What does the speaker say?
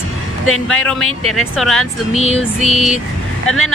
The environment, the restaurants, the music, and then